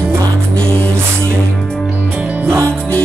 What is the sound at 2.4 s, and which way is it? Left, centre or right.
Music, right.